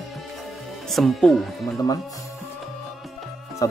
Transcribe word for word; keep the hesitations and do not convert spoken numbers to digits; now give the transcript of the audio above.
Sempu, teman-teman.